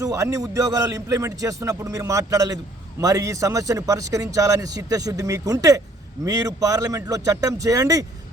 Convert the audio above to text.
అన్ని ఉద్యోగాలు ఇంప్లిమెంట్ చేస్తున్నప్పుడు మీరు మాట్లాడలేదు. మరి ఈ సమస్యను పరిష్కరించాలని చిత్తశుద్ధి మీకుంటే మీరు పార్లమెంట్లో చట్టం చేయండి.